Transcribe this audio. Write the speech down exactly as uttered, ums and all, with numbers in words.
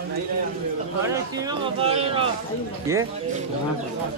ये हाँ।